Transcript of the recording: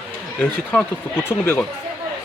LC 타나토스 9,900원.